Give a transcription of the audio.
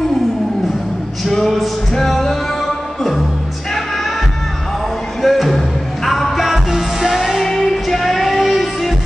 Just tell 'em, oh yeah, I've got the St. James.